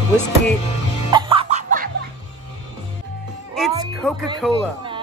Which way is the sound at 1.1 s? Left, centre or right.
Centre.